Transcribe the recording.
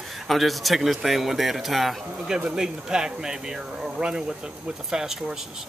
I'm just taking this thing one day at a time. Okay, but leading the pack maybe, or running with the fast horses.